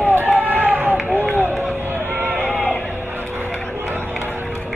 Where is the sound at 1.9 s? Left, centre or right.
Right.